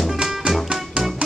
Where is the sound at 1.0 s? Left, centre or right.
Right.